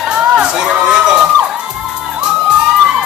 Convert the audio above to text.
Y sigue moviendo.